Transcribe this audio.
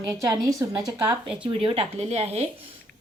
वांग्याचे आणि सुरणाचे काप याची व्हिडिओ टाकलेली आहे.